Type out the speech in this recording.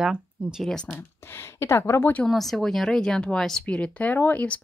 Интересное. Итак, в работе у нас сегодня Radiant White Spirit Tarot и в